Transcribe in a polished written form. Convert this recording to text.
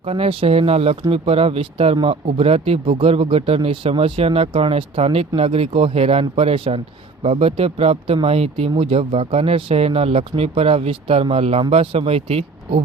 વાંકાનેર શહેરના લક્ષ્મીપરા વિસ્તારમાં ઉભરાતી ભૂગર્ભ ગટરની સમસ્યાના કારણે સ્થાનિક નાગરિકો હેરાન પરેશાન. બાબતે પ્રાપ્ત માહિતી મુજબ, વાંકાનેર શહેરના લક્ષ્મીપરા વિસ્તારમાં લાંબા સમયથી.